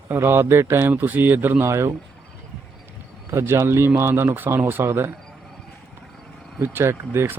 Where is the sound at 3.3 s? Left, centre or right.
Right.